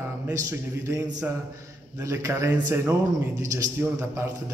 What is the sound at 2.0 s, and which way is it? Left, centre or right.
A man's voice, right.